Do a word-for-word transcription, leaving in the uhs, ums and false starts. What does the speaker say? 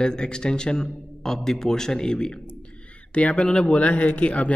Extension of the portion A B. तो यहाँ पे उन्होंने बोला है कि अब।